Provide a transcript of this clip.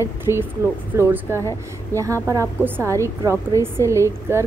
3 floors का है। यहाँ पर आपको सारी क्रॉकरीज से लेकर।